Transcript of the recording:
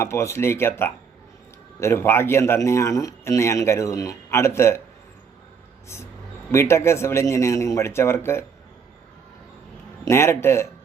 പോസ്റ്റിലേക്ക് എത്താം. ഇതൊരു ഭാഗ്യം തന്നെയാണ് എന്ന് ഞാൻ കരുതുന്നു. അടുത്ത് BTech civil engineering പഠിച്ചവർക്ക് നേരിട്ട്